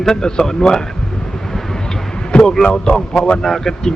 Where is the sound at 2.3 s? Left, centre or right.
Left.